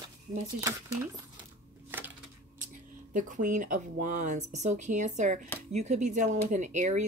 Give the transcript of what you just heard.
Messages, please. The Queen of Wands. So Cancer, you could be dealing with an Aries.